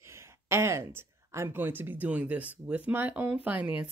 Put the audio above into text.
And I'm going to be doing this with my own finances.